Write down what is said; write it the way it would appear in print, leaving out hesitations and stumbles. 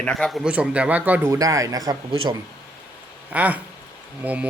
นะครับคุณผู้ชมแต่ว่าก็ดูได้นะครับคุณผู้ชม อ่ะ มัว